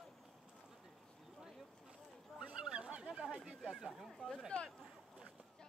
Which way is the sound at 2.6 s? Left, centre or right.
Right.